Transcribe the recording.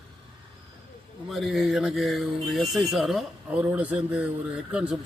இந்த மாதிரி எனக்கு ஒரு எஸ்ஐ சாரும் அவரோட சேர்ந்து ஒரு ஹெட் கான்ஸ்டபிள்.